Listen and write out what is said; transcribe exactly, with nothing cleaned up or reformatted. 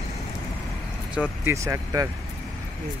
चौंतीस सेक्टर।